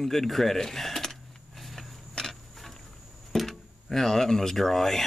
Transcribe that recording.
Good credit. Well, that one was dry.